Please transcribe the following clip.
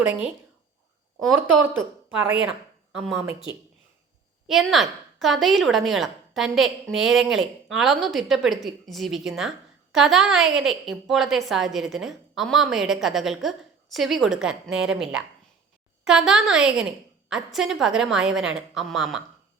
തുടങ്ങി ഓർത്തോർത്ത് പറയണം അമ്മാമ്മയ്ക്ക്. എന്നാൽ കഥയിലുടനീളം തന്റെ നേരങ്ങളെ അളന്നു തിട്ടപ്പെടുത്തി ജീവിക്കുന്ന കഥാനായകന്റെ ഇപ്പോഴത്തെ സാഹചര്യത്തിന് അമ്മാമ്മയുടെ കഥകൾക്ക് ചെവി കൊടുക്കാൻ നേരമില്ല. കഥാനായകന് അച്ഛന് പകരമായവനാണ് അമ്മാമ്മ.